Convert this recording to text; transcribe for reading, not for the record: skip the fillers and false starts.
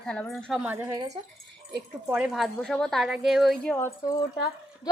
থালা বাসন সব মাজা হয়ে গেছে, একটু পরে ভাত বসাবো। তার আগে ওই যে অতটা।